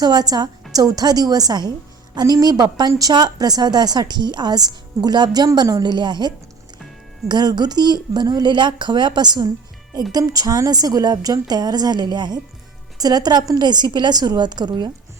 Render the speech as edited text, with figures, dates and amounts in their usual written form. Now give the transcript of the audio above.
उत्सवाचा चौथा दिवस आहे आणि मी बाप्पांच्या प्रसादासाठी आज गुलाबजाम बनवलेले आहेत. घरगुती बनवलेल्या खव्यापासून एकदम छान असे गुलाबजाम तयार झालेले आहेत. चला तर आपण रेसिपीला सुरुवात करूया.